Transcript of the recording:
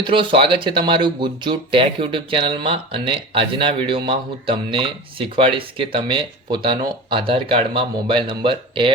મિત્રો, સ્વાગત છે તમારું ગુજ્જુ ટેક યુટ્યુબ ચેનલમાં અને આજના વિડીયોમાં હું તમને શીખવાડીશ કે તમે પોતાનો આધાર કાર્ડમાં મોબાઈલ નંબર.